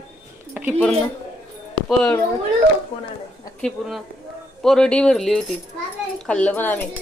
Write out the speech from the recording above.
अख्खी पूर्ण कोण आलं? अख्खी पूर्ण परडी भरली होती. खाल्लं पण आम्ही.